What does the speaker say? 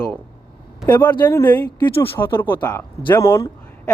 এবার জেনে নেই কিছু সতর্কতা, যেমন।